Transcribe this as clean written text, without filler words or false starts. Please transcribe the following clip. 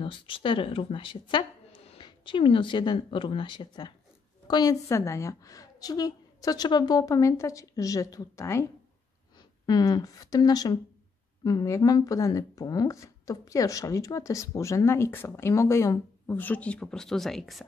Minus 4 równa się c, czyli minus 1 równa się c. Koniec zadania. Czyli co trzeba było pamiętać, że tutaj w tym naszym, jak mamy podany punkt, to pierwsza liczba to jest współrzędna x i mogę ją wrzucić po prostu za x.